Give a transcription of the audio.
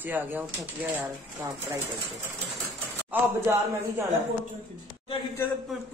आ गया हूँ, थक गया यार काम पढ़ाई करके। आओ बाजार में भी जाना है।